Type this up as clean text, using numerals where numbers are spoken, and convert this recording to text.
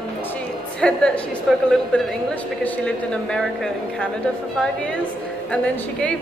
She said that she spoke a little bit of English because she lived in America and Canada for 5 years, and then she gave